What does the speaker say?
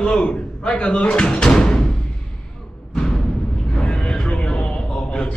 Load. Right gun load. Control, all good.